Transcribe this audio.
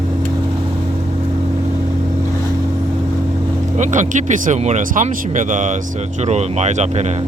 은칸 깊이 쓰면 30m에서 주로 많이 잡히네.